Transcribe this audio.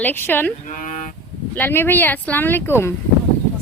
Collection. লালমি ভাইয়া, আসসালামু আলাইকুম।